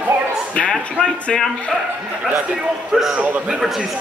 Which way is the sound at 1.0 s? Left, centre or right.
Left.